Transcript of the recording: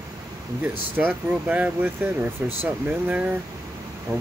and get stuck real bad with it, or if there's something in there, or